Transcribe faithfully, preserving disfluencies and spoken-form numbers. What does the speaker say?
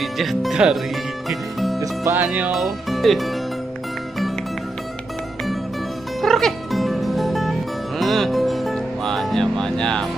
Pijat dari Spanyol. Hmm, banyak banyak.